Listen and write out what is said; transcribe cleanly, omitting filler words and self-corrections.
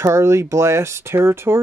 Charlie Blast Territory.